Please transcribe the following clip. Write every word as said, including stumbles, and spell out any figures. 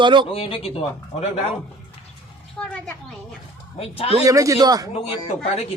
ตัวลูก ลุงเอ็มได้กี่ตัว เอาดัง โทษมาจากไหนเนี่ย ๆไม่ใช่ ลุงเอ็มได้กี่ตัว ลุงเอ็มตกปลาได้กี่